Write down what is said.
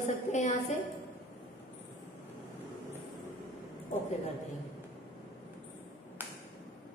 सकते हैं, यहाँ से ओके कर देंगे।